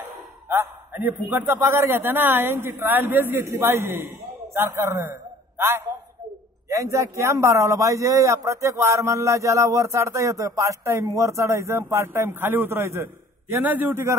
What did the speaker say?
हा? आणि हे फुकटचा पगार घेता ना, यांची ट्रायल बेस घेतली पाहिजे सरकारनं. काय यांचा कॅम्प भरावला पाहिजे या प्रत्येक वायरमॅनला, ज्याला वर चढता येतं, 5 टाइम वर चढायचं, 5 टाइम खाली उतरायचं, त्यांना ड्युटी.